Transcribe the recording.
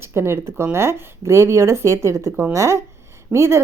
Chicken எடுத்துக்கோங்க. கிரேவியோடு சேர்த்து எடுத்துக்கோங்க. மீதம்.